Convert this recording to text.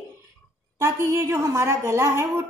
ताकि ये जो हमारा गला है वो।